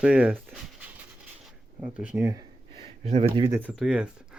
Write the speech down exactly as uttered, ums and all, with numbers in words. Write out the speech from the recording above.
To jest. No to już nie, już nawet nie widać, co tu jest.